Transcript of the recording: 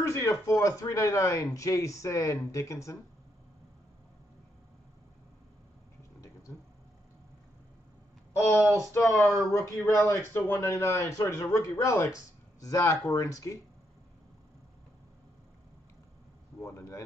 Jersey to 399, Jason Dickinson. Jason Dickinson. All-Star Rookie Relics to 199. Sorry, there's a Rookie Relics, Zach Werenski. 199.